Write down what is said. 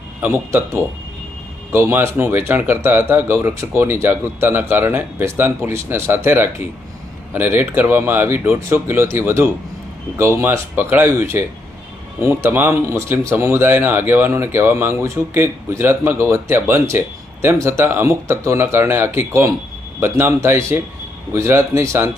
અમુક તત્વો ગૌમાંસનું વેચાણ કરતા હતા. ગૌરક્ષકોની જાગૃતતાના કારણે ભેસ્તાન પોલીસને સાથે રાખી અને રેડ કરવામાં આવી. 150 કિલોથી વધુ ગૌમાંસ પકડાયું છે. હું તમામ મુસ્લિમ સમુદાયના આગેવાનોને કહેવા માંગુ છું કે ગુજરાતમાં ગૌહત્યા બંધ છે, તેમ છતાં અમુક તત્વોના કારણે આખી કોમ બદનામ થાય છે. ગુજરાતની શાંતિ.